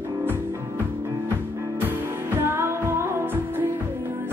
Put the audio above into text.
I want to be.